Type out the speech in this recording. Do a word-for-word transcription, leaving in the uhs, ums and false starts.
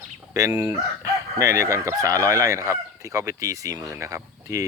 เป็น แม่เดียวกันกับสาร้อยไร่นะครับ ที่เขาไปตีสี่หมื่นนะครับที่